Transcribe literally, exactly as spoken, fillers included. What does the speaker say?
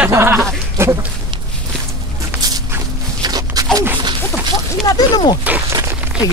Oh, what the fuck? He not there no more.